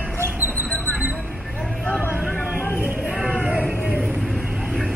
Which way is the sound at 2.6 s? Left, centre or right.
Left.